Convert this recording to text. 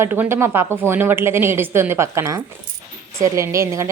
పట్టుకుంటే మా పాప ఫోన్ ఇవ్వట్లేదని ఏడుస్తుంది పక్కన. సర్లేండి, ఎందుకంటే.